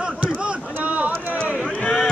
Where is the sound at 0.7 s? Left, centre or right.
Right.